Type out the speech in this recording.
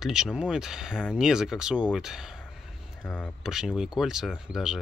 Отлично моет, не закоксовывает поршневые кольца, даже